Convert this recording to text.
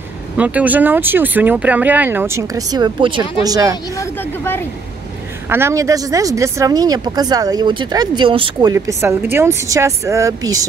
Ну, ты уже научился, у него прям реально очень красивый почерк уже. Иногда говорит. Она мне даже, знаешь, для сравнения показала его тетрадь, где он в школе писал, где он сейчас пишет.